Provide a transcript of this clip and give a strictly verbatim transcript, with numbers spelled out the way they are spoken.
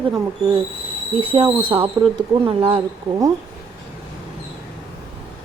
அது நமக்கு ஈஸியாக அவங்க சாப்பிட்றதுக்கும் நல்லாயிருக்கும்.